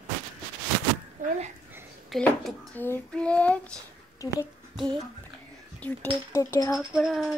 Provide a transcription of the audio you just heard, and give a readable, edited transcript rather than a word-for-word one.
Do you like the deep legs? Do you like the deep? Do you like the dog?